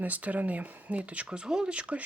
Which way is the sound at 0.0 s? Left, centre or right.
Right.